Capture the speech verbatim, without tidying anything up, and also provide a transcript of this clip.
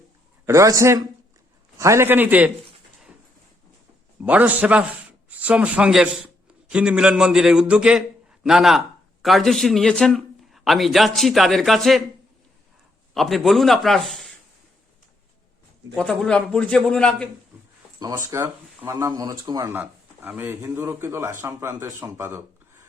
রয়েছে। হাইলাকান্দিতে ভারত সেবাশ্রম সংঘের হিন্দু মিলন মন্দিরের উদ্যোগে নানা কার্যসূচি নিয়েছেন। আমি যাচ্ছি তাদের কাছে। আপনি বলুন, আপনার কথা বলুন, আপনার পরিচয় বলুন আগে। নমস্কার, আমার নাম মনোজ কুমার নাথ। আমি হিন্দু রক্ষী দল আসাম প্রান্তের সম্পাদক।